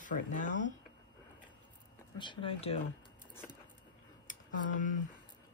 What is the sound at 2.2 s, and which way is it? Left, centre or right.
Speech, left.